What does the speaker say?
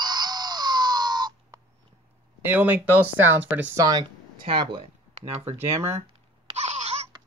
It will make those sounds for the Sonic tablet. Now for Jammer.